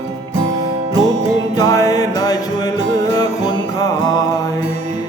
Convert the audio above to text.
หนูภูมิใจได้ช่วยเหลือคนไข้